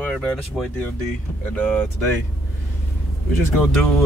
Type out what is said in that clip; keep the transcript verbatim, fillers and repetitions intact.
Alright, man, it's your boy D M D, and uh, today we just gonna do.